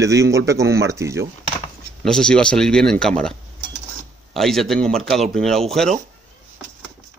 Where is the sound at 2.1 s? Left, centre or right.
Centre.